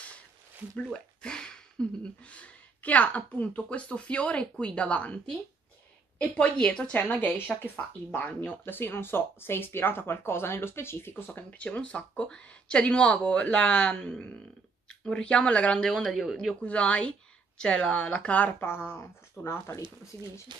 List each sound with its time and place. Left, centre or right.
0.8 s speech: centre
15.9 s speech: centre
16.6 s speech: centre; by 19.8 s left